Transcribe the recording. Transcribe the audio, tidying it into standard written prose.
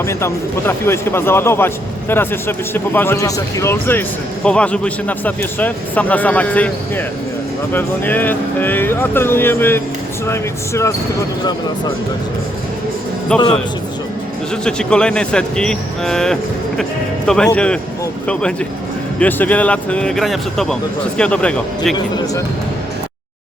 Pamiętam, potrafiłeś chyba załadować. Teraz jeszcze byś się poważył 20 kilo lżejszy. Poważyłbyś się na wsad jeszcze? Sam na sam akcji? Nie, na pewno nie. A trenujemy przynajmniej 3 razy w tygodniu gramy na sali, także Dobrze. staramy się coś robić. Życzę Ci kolejnej setki. To będzie jeszcze wiele lat grania przed Tobą. Wszystkiego dobrego. Dzięki. Serdecznie.